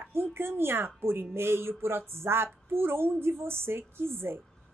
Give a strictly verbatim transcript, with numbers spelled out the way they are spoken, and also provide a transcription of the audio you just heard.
Encaminhar por e-mail, por WhatsApp, por onde você quiser.